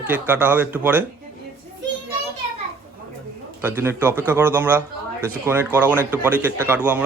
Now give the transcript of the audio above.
Cake কাটা হবে একটু পরে, তার জন্য একটু অপেক্ষা করো তোমরা, বেশিক্ষণ ওয়েট করাবো না, একটু পরেই কেকটা কাটবো আমরা।